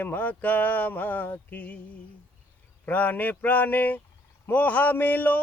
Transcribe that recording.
মাখামাখি, প্রাণে প্রাণে মহামিলন।